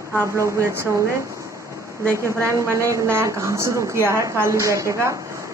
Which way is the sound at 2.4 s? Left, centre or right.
Right.